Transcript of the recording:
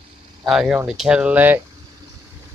Out here on the Cadillac.